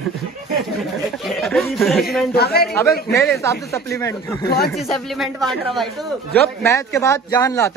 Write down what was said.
अबे मेरे हिसाब से सप्लीमेंट। कौन सी सप्लीमेंट बांट रहा भाई तू? जब मैच के बाद जान लाता।